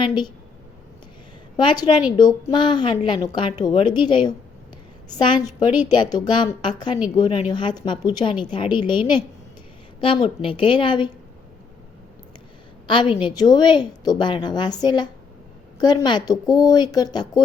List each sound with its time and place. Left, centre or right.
0.0 s a woman's voice: centre
1.5 s a woman's voice: centre
12.9 s a woman's voice: left